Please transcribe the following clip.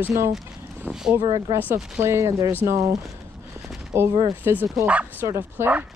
There's no over aggressive play and there's no over physical sort of play.